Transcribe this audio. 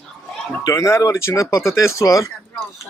Döner var içinde, patates var.